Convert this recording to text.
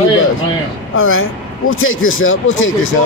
I am. All right. We'll take this up. We'll take this up.